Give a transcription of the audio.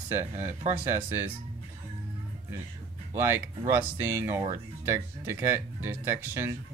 Processes like rusting or detection.